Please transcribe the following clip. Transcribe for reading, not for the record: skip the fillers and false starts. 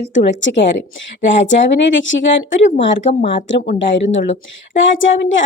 തുളച്ചു കയറി. രാജാവിനെ രക്ഷിക്കാൻ ഒരു മാർഗം മാത്രം ഉണ്ടായിരുന്നുള്ളൂ. രാജാവിന്റെ.